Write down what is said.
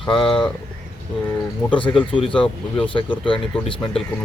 हा मोटरसायकल चोरीचा व्यवसाय करतोय आणि तो डिसमेंटल करून.